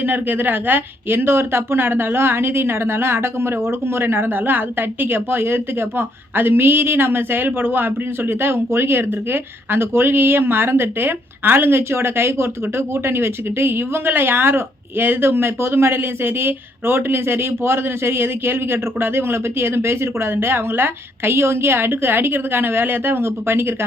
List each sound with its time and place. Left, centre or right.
0.0 s a woman's voice: right